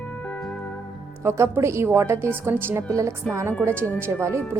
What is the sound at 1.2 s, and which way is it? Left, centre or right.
A woman's voice, right.